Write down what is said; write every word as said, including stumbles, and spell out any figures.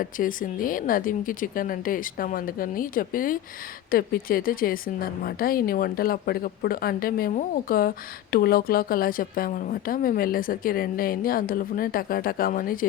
చేసింది. నదీంకి చికెన్ అంటే ఇష్టం, అందుకని చెప్పి తెప్పించి అయితే చేసింది అనమాట. ఇన్ని వంటలు అప్పటికప్పుడు అంటే మేము ఒక ట్వెల్వ్ ఓ క్లాక్ అలా చెప్పామన్నమాట. మేము వెళ్ళేసరికి రెండు అయింది. అంతలోపునే టకా టకామని.